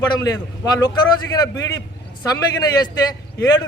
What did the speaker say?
ఇవ్వడం లేదు. వాళ్ళు ఒక్కరోజుగిన బీడీ సమ్మెగిన చేస్తే 7